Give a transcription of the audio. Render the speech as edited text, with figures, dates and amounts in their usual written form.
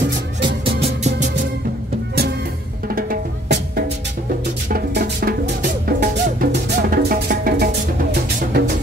(no speech)